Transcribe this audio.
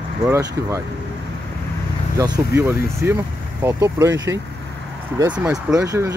Agora acho que vai. Já subiu ali em cima. Faltou prancha, hein? Se tivesse mais prancha,